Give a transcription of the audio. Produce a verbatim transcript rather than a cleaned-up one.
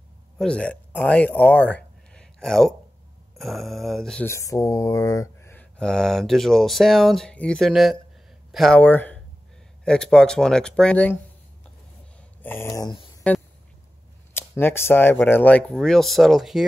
What is that? I R out. Uh, this is for uh, digital sound, Ethernet, power, Xbox One X branding. And next side, what I like real subtle here.